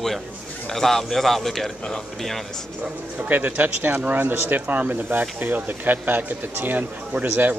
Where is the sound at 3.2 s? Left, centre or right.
Right.